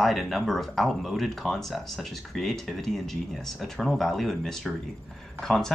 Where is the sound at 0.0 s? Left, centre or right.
Centre.